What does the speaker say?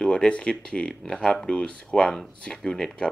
ตัว descriptive นะครับ ดูความ skewness กับ